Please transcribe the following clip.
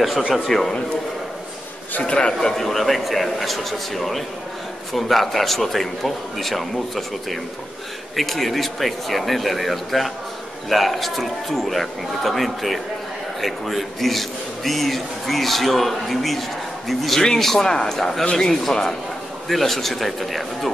Associazione, si tratta di una vecchia associazione fondata a suo tempo, diciamo molto a suo tempo, e che rispecchia nella realtà la struttura completamente svincolata della società italiana.